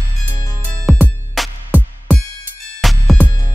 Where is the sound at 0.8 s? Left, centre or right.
Centre.